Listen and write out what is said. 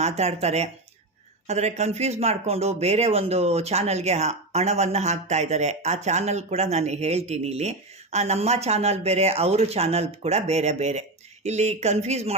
ಮಾತಾಡ್ತಾರೆ. ಆದರೆ ಕನ್ಫ್ಯೂಸ್ ಮಾಡಿಕೊಂಡು ಬೇರೆ ಒಂದು ಚಾನಲ್ಗೆ ಹಣವನ್ನು ಹಾಕ್ತಾ ಇದ್ದಾರೆ. ಆ ಚಾನಲ್ ಕೂಡ ನಾನು ಹೇಳ್ತೀನಿ ಇಲ್ಲಿ. ನಮ್ಮ ಚಾನಲ್ ಬೇರೆ, ಅವರು ಚಾನಲ್ ಕೂಡ ಬೇರೆ ಬೇರೆ. ಇಲ್ಲಿ ಕನ್ಫ್ಯೂಸ್.